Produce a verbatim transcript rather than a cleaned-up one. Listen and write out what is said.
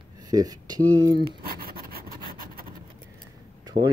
fifteen, twenty.